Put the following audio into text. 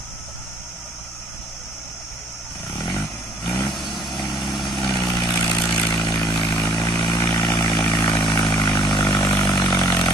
(no speech)